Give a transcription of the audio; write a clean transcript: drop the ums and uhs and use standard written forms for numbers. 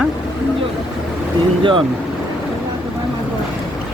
তিনজন।